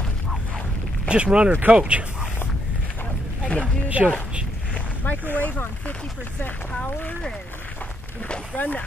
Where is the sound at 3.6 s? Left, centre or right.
Right.